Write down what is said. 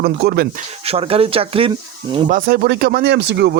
করবেন। সরকারি চাকরির বাছাই পরীক্ষা মানে এমসিকিউ।